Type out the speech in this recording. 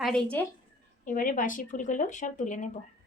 আর এই যে এবারে বাসি ফুলগুলো সব তুলে নেব।